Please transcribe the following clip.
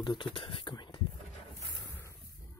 Тут fica minte.